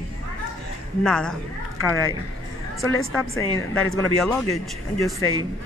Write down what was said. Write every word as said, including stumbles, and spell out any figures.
Nada cabe ahí. So let's stop saying that it's gonna be a luggage and just say.